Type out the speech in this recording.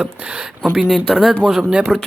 Мобільний інтернет може не працювати.